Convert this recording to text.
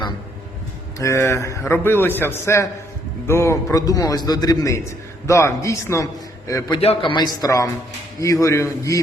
Робилося все, продумалось до дрібниць. Да, дійсно, подяка майстрам Ігорю, Дімі.